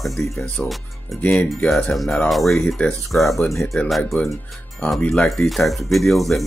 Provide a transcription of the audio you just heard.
Defense. So again, you guys have not already, hit that subscribe button, hit that like button. If you like these types of videos, let me